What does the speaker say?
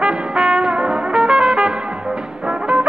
(no speech)